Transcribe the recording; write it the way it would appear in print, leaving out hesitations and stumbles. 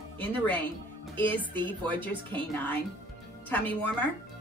in the rain is the Voyagers K9 tummy warmer.